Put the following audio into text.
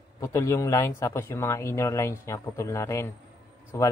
Putol yung lines, tapos yung mga inner lines niya putol na rin. So